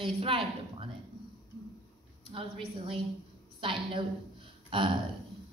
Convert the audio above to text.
Thrived upon it. I was recently, side note,